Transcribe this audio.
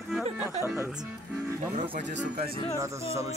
Vreau cu această ocazie minunată să salut.